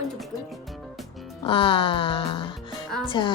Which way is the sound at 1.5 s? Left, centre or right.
Left.